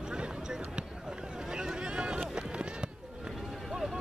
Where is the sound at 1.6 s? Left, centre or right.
Right.